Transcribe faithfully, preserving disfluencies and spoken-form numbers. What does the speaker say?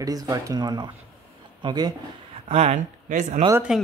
It is working or not. Okay, and guys, another thing.